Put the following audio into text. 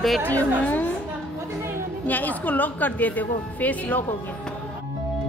बैठी हूँ यहाँ, इसको लॉक कर दिया, देखो फेस लॉक हो गया।